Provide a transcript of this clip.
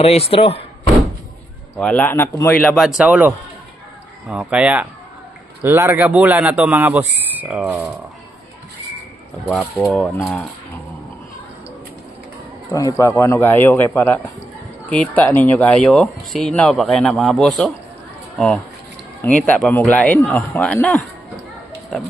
Rehistro. Wala na kumoy labad sa ulo. Oh, kaya larga bula na to mga boss. Oh. Pagwapo na. Oh. Ito ang ipakuano gayo kay para kita ninyo gayo. Oh. Sinaw pa kayo na mga boss. Oh. Oh. Mangita pa muglain. Oh, wa na.